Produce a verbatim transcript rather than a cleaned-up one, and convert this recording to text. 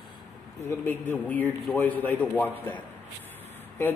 It's gonna make the weird noise, and I don't want that. And